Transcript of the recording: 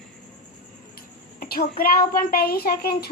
છોકરાઓ પણ પહેરી શકે.